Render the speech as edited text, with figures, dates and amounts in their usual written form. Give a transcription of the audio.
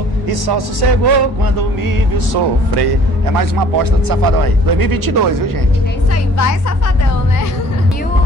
E só sossegou quando me viu sofrer. É mais uma aposta do Safadão aí. 2022, viu, gente? É isso aí, vai Safadão, né? E o